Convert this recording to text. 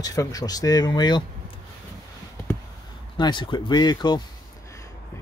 Multifunctional steering wheel. Nice equipped vehicle.